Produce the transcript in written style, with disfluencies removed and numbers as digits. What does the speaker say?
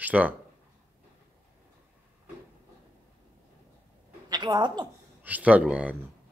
Šta? Gladno. Šta gladno?